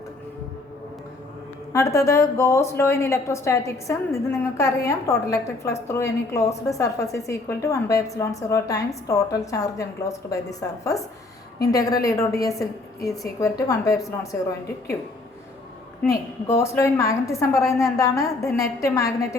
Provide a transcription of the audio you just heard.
അടുത്തത് goes law in ഇലക്ട്രോസ്റ്റാറ്റിക്സും. ഇത് നിങ്ങൾക്കറിയാം. Total electric flux through any closed surface is equal to one by epsilon zero times total charge enclosed by the surface. Integral E dot ds is equal to one by epsilon zero into Q. ഇനി goes law in magnetism പറയുന്നത് എന്താണ്? The net magnetic